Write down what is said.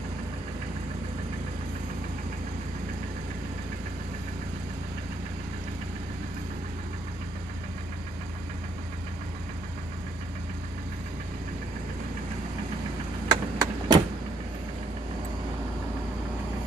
(no speech)